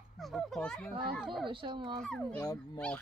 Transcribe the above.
پاسمه. خوبه، شما مواظب. یا.